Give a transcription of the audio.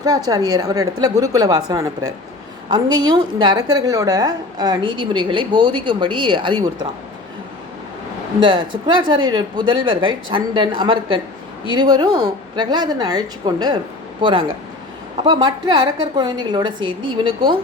சுக்ராச்சாரியர் அவரிடத்துல குருகுல வாசம் அனுப்புகிறார். அங்கேயும் இந்த அரக்கர்களோட நீதிமுறைகளை போதிக்கும்படி அறிவுறுத்துறான். இந்த சுக்கிராச்சாரியர் புதல்வர்கள் சண்டன், அமர்க்கன் இருவரும் பிரகலாதனை அழைச்சி கொண்டு போகிறாங்க. அப்போ மற்ற அரக்கர் குழந்தைகளோட சேர்ந்து இவனுக்கும்